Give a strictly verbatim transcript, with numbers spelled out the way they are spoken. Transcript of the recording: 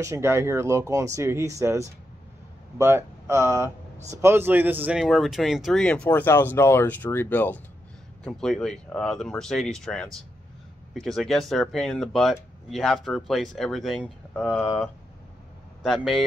Guy here local and see what he says. But uh, supposedly this is anywhere between three and four thousand dollars to rebuild completely, uh, the Mercedes trans, because I guess they're a pain in the butt. You have to replace everything uh, that may.